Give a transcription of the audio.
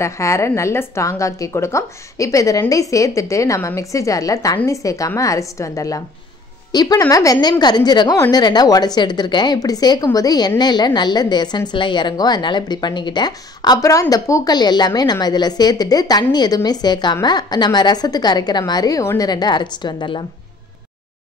ஹேரை நல்லா ஸ்ட்ராங்காக்கி கொடுக்கும். இப்போ இது ரெண்டையும் சேர்த்துட்டு நம்ம மிக்சி ஜாரில் தண்ணி சேர்க்காம அரைச்சிட்டு வந்துடலாம். இப்போ நம்ம வெந்தயம் கரிஞ்சீரகம் 1 2 உடச்சி எடுத்திருக்கேன். இப்படி சேர்க்கும்போது எண்ணெயில் நல்ல இந்த எசன்ஸ்லாம் இறங்கும், அதனால் இப்படி பண்ணிக்கிட்டேன். அப்புறம் இந்த பூக்கள் எல்லாமே நம்ம இதில் சேர்த்துட்டு தண்ணி எதுவுமே சேர்க்காம நம்ம ரசத்துக்கு அரைக்கிற மாதிரி 1 2 அரைச்சிட்டு வந்துடலாம்.